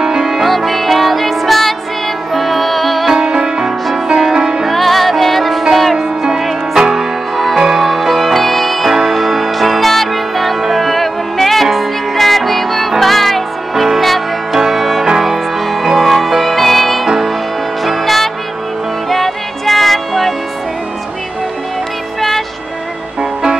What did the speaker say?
Won't be held responsible. She fell in love in the first place. For me, I cannot remember what made us think that we were wise and we'd never compromise. For me, I cannot believe we'd ever die for these sins. We were merely freshmen.